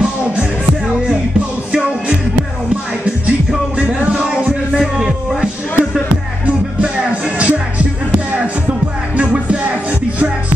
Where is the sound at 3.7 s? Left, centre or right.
Right.